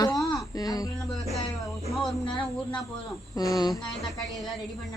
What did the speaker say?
அதுக்குள்ள நம்ம வெங்காயம் சும்மா 1 மணி நேரம் ஊறினா போதும். வெங்காயம் தக்காளி இதெல்லாம் ரெடி பண்ண.